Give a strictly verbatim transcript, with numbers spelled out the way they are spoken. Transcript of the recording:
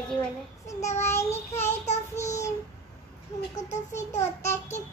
मैंने। फिर दवाई नहीं खाई तो फिर हमको तो फिर तोता के।